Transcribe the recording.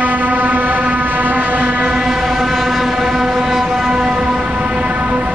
(no speech)